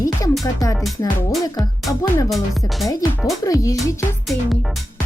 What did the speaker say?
Дітям кататись на роликах або на велосипеді по проїжджій частині?